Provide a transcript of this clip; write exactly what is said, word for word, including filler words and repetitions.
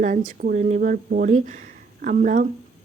Lunch করে নেবার পরে আমরা।